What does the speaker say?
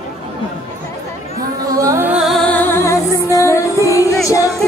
Awas nanti.